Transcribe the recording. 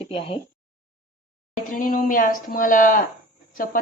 आहे. मैत्रिणींनो, मी आज तुम्हाला चपाती.